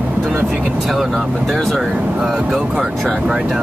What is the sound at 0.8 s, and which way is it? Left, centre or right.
Speech, centre.